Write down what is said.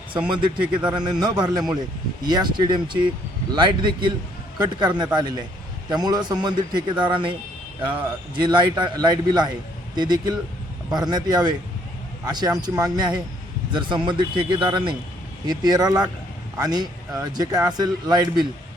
संबंधित ठेकेदाराने न भरल्यामुळे या स्टेडियमची लाईट देखील कट करण्यात आलेली आहे. त्यामुळं संबंधित ठेकेदाराने जे light light bill आहे ते देखील भरण्यात यावे अशी आमची मागणी आहे. जर संबंधित ठेकेदाराने हे 13 लाख आणि जे काय असेल लाईट बिल.